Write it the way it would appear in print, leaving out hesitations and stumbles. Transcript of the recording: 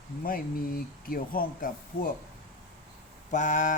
ไม่มีเกี่ยวข้องกับพวก ปา